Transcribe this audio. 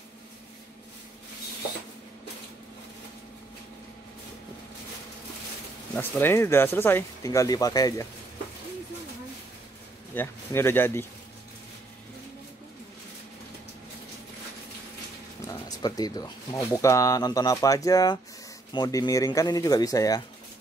Nah, setelah ini udah selesai, tinggal dipakai aja. Ya, ini udah jadi. Nah, seperti itu. Mau buka nonton apa aja, mau dimiringkan ini juga bisa ya.